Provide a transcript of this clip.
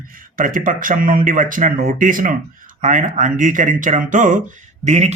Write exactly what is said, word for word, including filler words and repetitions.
ప్రతిపక్షం నుండి వచ్చిన నోటీసును ఆయన అంగీకరించడంతో దీనికి.